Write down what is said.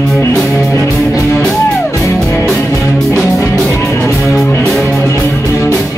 (no speech)